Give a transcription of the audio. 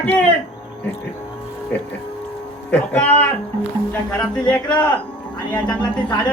सावकार, तुझ्या घरातली लेकरं आणि या जंगलातली झाडं.